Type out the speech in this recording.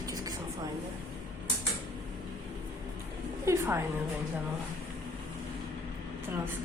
Przyciski są fajne. I fajne będzie, no. Teraz.